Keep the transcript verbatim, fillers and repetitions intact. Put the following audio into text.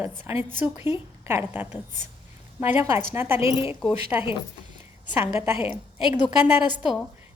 आणि चूकही काढतातच. माझ्या वाचनात आलेली एक गोष्ट आहे, सांगत आहे. एक दुकानदार असतो.